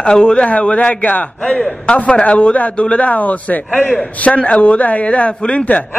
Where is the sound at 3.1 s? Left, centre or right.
Left.